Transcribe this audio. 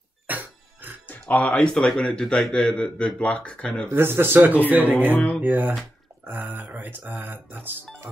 I used to like when it did like the black kind of... This is the circle fading in. Yeah. Right, that's...